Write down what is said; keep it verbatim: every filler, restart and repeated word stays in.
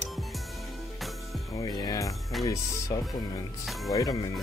Oh yeah, look at these supplements, vitamins.